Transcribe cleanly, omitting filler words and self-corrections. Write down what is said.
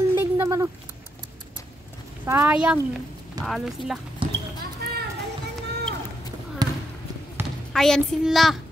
Galing naman oh. Sayang. Talo sila. Ayan sila.